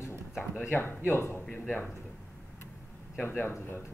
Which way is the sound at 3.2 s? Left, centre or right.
Left.